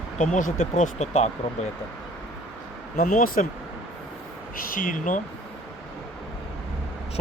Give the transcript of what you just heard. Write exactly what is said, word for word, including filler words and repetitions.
То можете просто так робити. Наносимо щільно.